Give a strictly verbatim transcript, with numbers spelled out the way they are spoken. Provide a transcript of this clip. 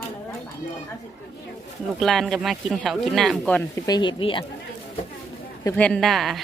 ลูกหลานก็มากินข้าวกินน้ำก่อนสิไปเฮ็ดเวียก คือแพนด้า